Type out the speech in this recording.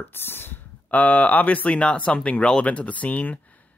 Obviously not something relevant to the scene.